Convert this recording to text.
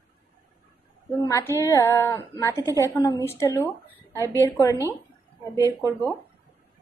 এবং মাটি থেকে এখনো মিষ্টি আলু বের করিনি, বের করব।